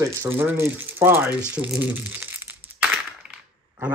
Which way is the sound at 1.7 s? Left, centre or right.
Centre.